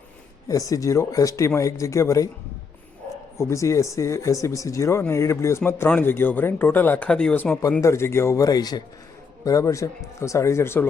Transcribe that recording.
SC 0, એસટીમાં એક જગ્યા ભરાઈ, OBC, SC, SEBC 0 અને ઈડબ્લ્યુએસમાં ત્રણ જગ્યાઓ ભરાઈ. ટોટલ આખા દિવસમાં 15 જગ્યાઓ ભરાઈ છે, બરાબર છે? તો 450.